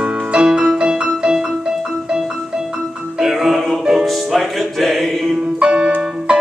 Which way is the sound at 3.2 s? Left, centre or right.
Centre.